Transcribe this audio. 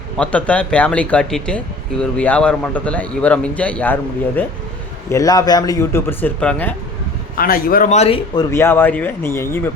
மொத்தத்தை ஃபேமிலி காட்டிட்டு இவர் வியாபாரம் பண்ணுறதுல இவரை மிஞ்ச யாரும் முடியாது. எல்லா ஃபேமிலி யூடியூபர்ஸ் இருப்பாங்க. ஆனால் இவரை மாதிரி ஒரு வியாபாரியை நீங்கள் எங்கேயுமே.